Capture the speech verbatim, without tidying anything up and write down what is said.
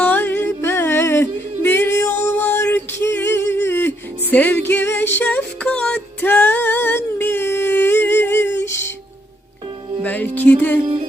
Kalbe bir yol var ki sevgi ve şefkattenmiş. Belki de.